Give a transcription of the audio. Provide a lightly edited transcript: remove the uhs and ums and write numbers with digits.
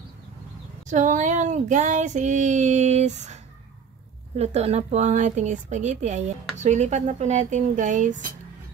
So, ngayon guys is luto na po ang ating spaghetti. Ayan. So, ilipat na po natin guys.